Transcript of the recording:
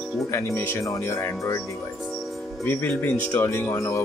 Boot animation on your Android device. We will be installing on our